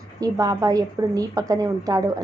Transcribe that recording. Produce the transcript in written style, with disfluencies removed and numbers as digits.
నీ బాబా ఎప్పుడు నీ పక్కనే ఉంటాడు.